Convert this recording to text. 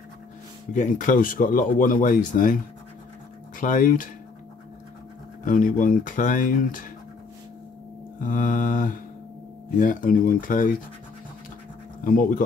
We're getting close. Got a lot of one-aways now. Cloud. Only one cloud. Yeah, only one cloud. And what we got?